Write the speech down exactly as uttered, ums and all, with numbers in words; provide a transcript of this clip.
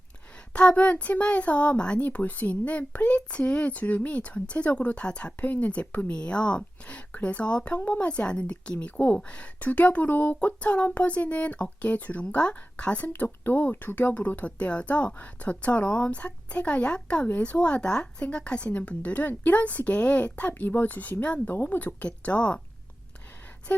탑은 치마에서 많이 볼 수 있는 플리츠 주름이 전체적으로 다 잡혀있는 제품이에요. 그래서 평범하지 않은 느낌이고 두 겹으로 꽃처럼 퍼지는 어깨 주름과 가슴 쪽도 두 겹으로 덧대어져 저처럼 상체가 약간 왜소하다 생각하시는 분들은 이런 식의 탑 입어주시면 너무 좋겠죠. 세